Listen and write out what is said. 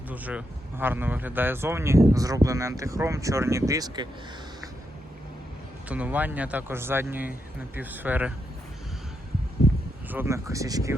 Дуже гарно виглядає зовні, зроблений антихром, чорні диски, тонування також задньої напівсфери. Жодних косячків.